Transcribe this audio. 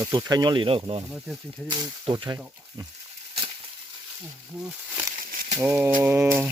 Tuag tshaib nyob li na qhov no. Tuag tshaib.